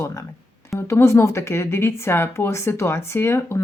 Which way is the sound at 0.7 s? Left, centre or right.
Left.